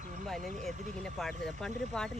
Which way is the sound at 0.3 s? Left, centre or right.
Right.